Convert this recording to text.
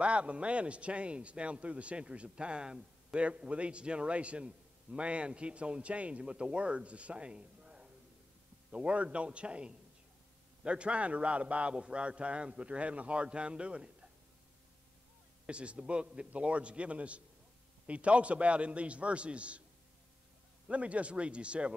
Bible, man has changed down through the centuries of time. There, with each generation, man keeps on changing, but the Word's the same. The Word don't change. They're trying to write a Bible for our times, but they're having a hard time doing it. This is the book that the Lord's given us. He talks about in these verses. Let me just read you several.